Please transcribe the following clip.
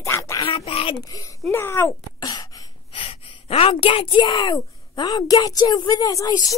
Have to happen! No! I'll get you! I'll get you for this, I swear!